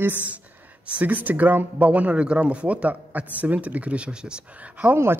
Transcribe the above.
Is 60 gram per 100 gram of water at 70 degrees Celsius. How much?